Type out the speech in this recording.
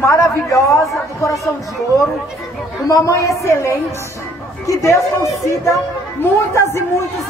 Maravilhosa, do coração de ouro, uma mãe excelente, que Deus conceda muitas e muitos.